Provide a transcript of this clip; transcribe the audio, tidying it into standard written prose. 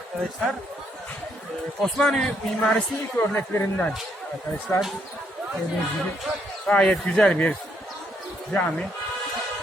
Arkadaşlar, Osmanlı mimarisinin ilk örneklerinden arkadaşlar. Gördüğünüz gibi gayet güzel bir cami.